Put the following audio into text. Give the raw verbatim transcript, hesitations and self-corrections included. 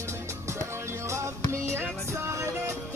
Girl, you have me excited.